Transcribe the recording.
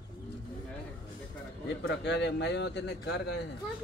Sí, pero acá de en medio no tiene carga ese.